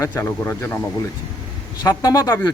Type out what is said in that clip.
চালু করার জন্য আমরা বলেছি। 7 নম্বর দাবি।